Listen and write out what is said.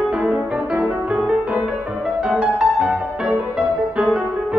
(no speech)